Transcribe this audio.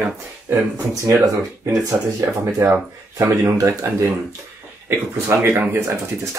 Funktioniert. Also ich bin jetzt tatsächlich einfach mit der Fernbedienung direkt an den Echo Plus rangegangen. Hier ist einfach die Distanz.